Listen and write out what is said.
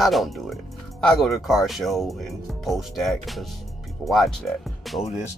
I don't do it. I go to the car show and post that because people watch that. Go this,